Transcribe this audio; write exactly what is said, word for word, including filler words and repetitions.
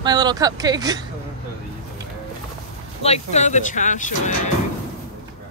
My little cupcake. I wanna throw these away. Like throw the trash away.